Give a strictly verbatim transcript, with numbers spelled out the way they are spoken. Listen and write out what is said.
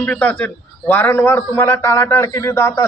असेल, वारंवार तुम्हाला टाळाटाळ केली जात.